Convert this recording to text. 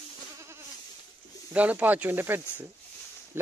ഇതാണ് പാച്ചുവിന്റെ പെറ്റ്സ്.